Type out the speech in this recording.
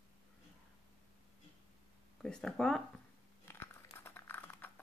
Questa qua.